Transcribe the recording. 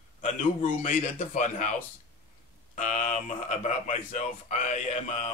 A new roommate at the Funhouse. About myself, I am.